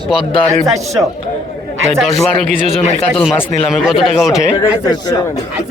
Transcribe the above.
পদ্মার প্রায় 10-12 কেজি ওজনের কাতল মাছ নিলামে কত টাকা ওঠে।